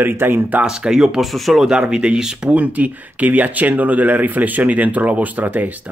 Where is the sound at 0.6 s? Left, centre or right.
Centre.